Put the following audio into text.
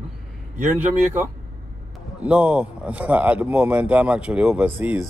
You're in Jamaica? No, at the moment I'm actually overseas.